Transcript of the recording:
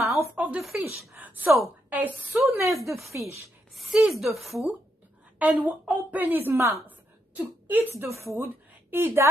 Mouth of the fish. So as soon as the fish sees the food and will open his mouth to eat the food, he